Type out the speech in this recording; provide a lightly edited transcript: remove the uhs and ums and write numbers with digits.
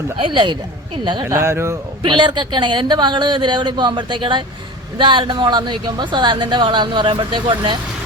ഇല്ല ഇല്ല ഇല്ല കേട്ടോ. എല്ലാവരും പിള്ളേർക്കൊക്കെ ആണെങ്കിൽ എന്റെ മകള് ഇതിലെ കൂടി പോകുമ്പോഴത്തേക്കടെ ഇതാരുടെ മോളാന്ന് ചോദിക്കുമ്പോൾ സദാനന്ദന്റെ മോളാന്ന് പറയുമ്പോഴത്തേക്ക് ഉടനെ.